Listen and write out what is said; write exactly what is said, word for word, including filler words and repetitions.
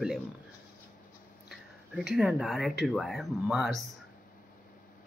Film. Written and directed by Mars.